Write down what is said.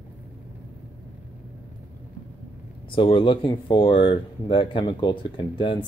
So we're looking for that chemical to condense.